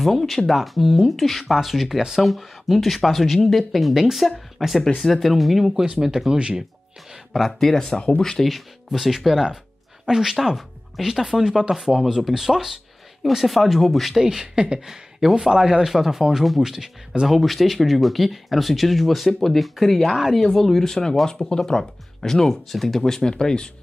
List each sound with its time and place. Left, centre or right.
0.0 s speech: centre
2.0 s speech: centre
2.2 s speech: centre
4.8 s speech: centre
5.1 s speech: centre
7.6 s speech: centre
8.5 s speech: centre
14.2 s speech: centre
14.9 s a sound: centre
15.4 s speech: centre
23.0 s speech: centre